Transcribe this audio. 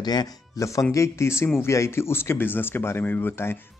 रहे हैं। लफंगे एक तीसरी मूवी आई थी, उसके बिजनेस के बारे में भी बताएं।